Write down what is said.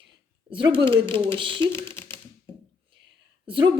Зробили дощик. Зробили.